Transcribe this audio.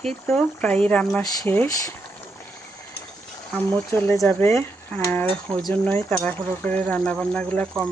এই তো প্রায় রান্না শেষ, আম্মু চলে যাবে, আর ওই জন্যই তাড়াহুড়ো করে রান্নাবান্নাগুলো।